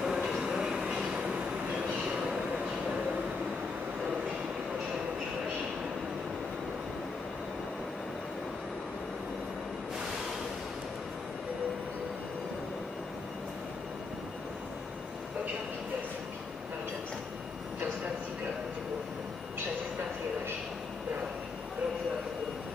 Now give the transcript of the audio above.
Bądź ostrożny, za opóźnienie pociągu przepraszamy. Pociąg Intercity Malczewski do stacji Kraków Główny przez stację Leszno, Browar, Wrocław Główny.